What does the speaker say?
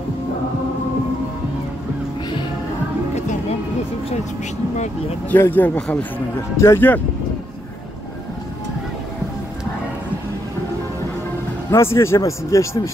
Hakikaten ben burada oturup çay içmiştim vardı yani. Gel gel bakalım şuradan gel. Gel gel. Nasıl geçemezsin? Geçtim işte.